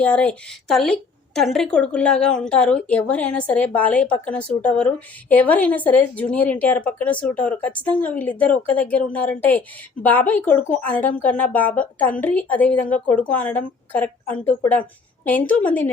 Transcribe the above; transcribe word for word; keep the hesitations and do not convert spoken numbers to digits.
ఎన్టీఆర్ఏ తల్లి తండ్రి కొడుకుల్లాగా ఉంటారు. ఎవరైనా సరే బాలయ్య పక్కన సూట్ అవ్వరు, ఎవరైనా సరే జూనియర్ ఎన్టీఆర్ పక్కన సూట్ అవ్వరు. ఖచ్చితంగా వీళ్ళిద్దరు ఒక్క దగ్గర ఉన్నారంటే బాబాయ్ కొడుకు అనడం కన్నా బాబా తండ్రి అదేవిధంగా కొడుకు అనడం కరెక్ట్ అంటూ కూడా ఎంతోమంది.